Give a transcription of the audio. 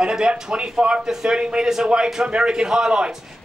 And about 25 to 30 metres away to American Highlights.